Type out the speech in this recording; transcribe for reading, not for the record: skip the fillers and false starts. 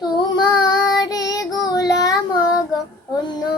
তোমারে গোলাম অন্য।